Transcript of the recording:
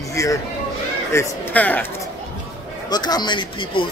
Here, it's packed. Look how many people.